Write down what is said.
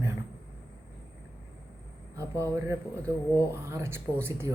വേണം. അപ്പോൾ അവരുടെ ഇത് RH positive.